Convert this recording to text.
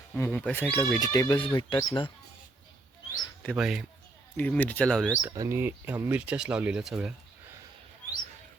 मुंबई साईडला व्हेजिटेबल्स भेटतात ना, ते बाई मिरच्या लावल्यात आणि ह्या मिरच्याच लावलेल्या आहेत सगळ्या.